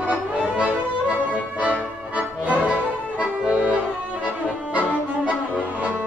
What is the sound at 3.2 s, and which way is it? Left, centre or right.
Accordion, right.